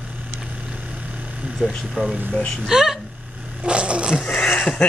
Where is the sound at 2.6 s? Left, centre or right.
Centre.